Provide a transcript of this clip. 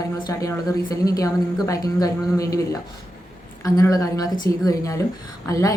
കാര്യങ്ങൾ സ്റ്റാർട്ട് ചെയ്യാനുള്ളത്. റീസെല്ലിംഗ് ഒക്കെ ആകുമ്പോൾ നിങ്ങൾക്ക് പാക്കിങ്ങും കാര്യങ്ങളൊന്നും വേണ്ടി വരില്ല. അങ്ങനെയുള്ള കാര്യങ്ങളൊക്കെ ചെയ്തു കഴിഞ്ഞാലും അല്ല.